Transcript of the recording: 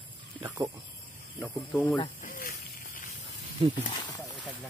Dako. Dakog tungol.